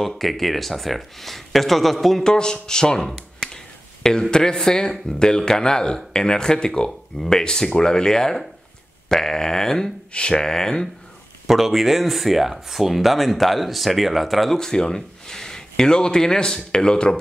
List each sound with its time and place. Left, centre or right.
0.0 s speech: centre
2.2 s speech: centre
3.3 s finger snapping: centre
5.2 s speech: centre
11.4 s speech: centre
14.6 s speech: centre